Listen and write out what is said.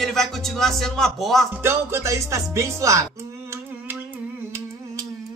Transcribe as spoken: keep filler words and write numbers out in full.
Ele vai continuar sendo uma bosta. Então, quanto a isso, tá bem suave.